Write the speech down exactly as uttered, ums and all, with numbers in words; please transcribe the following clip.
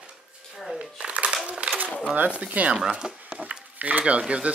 Carriage. Oh, that's the camera. Here you go. Give this.